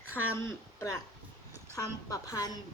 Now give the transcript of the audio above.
คำประพันธ์